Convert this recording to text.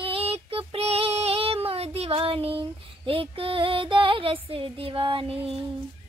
एक प्रेम दीवानी, एक दरस दीवानी।